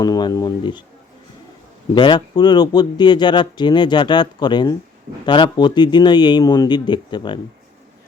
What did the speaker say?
হনুমান মন্দির। ব্যারাকপুরের ওপর দিয়ে যারা ট্রেনে যাতায়াত করেন তারা প্রতিদিনই এই মন্দির দেখতে পান।